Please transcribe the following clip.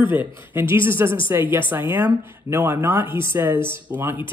It. And Jesus doesn't say, yes, I am. No, I'm not. He says, well, why don't you